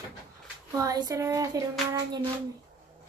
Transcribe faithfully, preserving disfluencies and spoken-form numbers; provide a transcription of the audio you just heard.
Buah, esta le voy a hacer una araña enorme.